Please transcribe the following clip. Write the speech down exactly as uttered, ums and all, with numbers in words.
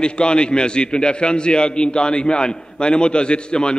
Gar nicht mehr sieht und der Fernseher ging gar nicht mehr an. Meine Mutter sitzt immer nur.